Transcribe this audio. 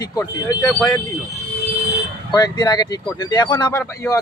ঠিক করছিল? এটা কয়েকদিন হয়। কয়েকদিন আগে ঠিক করছিল। তো এখন আবার।